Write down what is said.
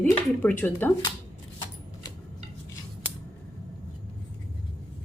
ఇప్పుడు చూద్దాం.